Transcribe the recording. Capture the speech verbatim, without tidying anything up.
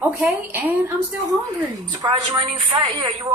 Okay, and I'm still hungry. Surprised you ain't even fat yet. You.